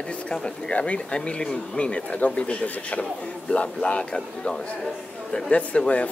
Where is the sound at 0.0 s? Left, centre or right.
Left.